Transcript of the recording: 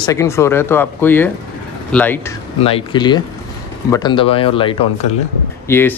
Second floor है तो आपको ये लाइट नाइट के लिए बटन दबाएं और लाइट ऑन कर लें। ये।